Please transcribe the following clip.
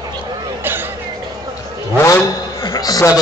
1-7.